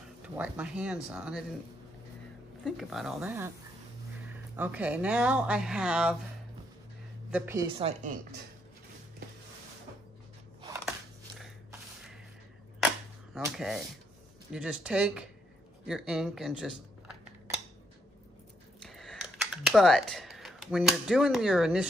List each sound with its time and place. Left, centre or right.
0.2 s speech: centre
2.6 s speech: centre
7.2 s a woman's voice: centre
7.7 s speech: right
13.3 s speech: centre
18.8 s a sound: centre